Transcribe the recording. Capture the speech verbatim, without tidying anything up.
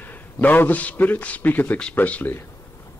Now the Spirit speaketh expressly.